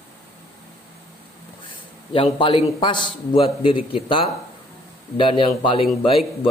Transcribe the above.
Yang paling pas buat diri kita dan yang paling baik.